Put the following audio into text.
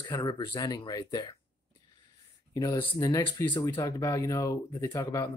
Kind of representing right there. You know, the next piece that we talked about, you know, that they talk about in the